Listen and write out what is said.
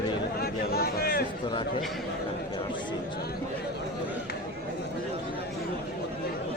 যদি আল্লাহ পাক সুস্থ রাখে কালকে আসছি ইনশাআল্লাহ।